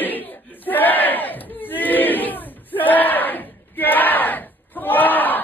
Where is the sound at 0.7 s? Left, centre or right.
Left.